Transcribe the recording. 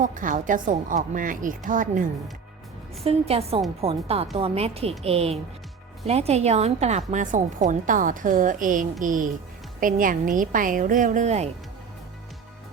วกเขาจะส่งออกมาอีกทอดหนึ่ง ซึ่งจะส่งผลต่อตัวแมทริกซ์เอง และจะย้อนกลับมาส่งผลต่อเธอเองอีก เป็นอย่างนี้ไปเรื่อยๆ